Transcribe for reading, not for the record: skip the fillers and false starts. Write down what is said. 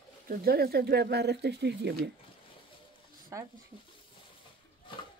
تو داره تا دور بر رختش تیش دیگه بیا. سردش.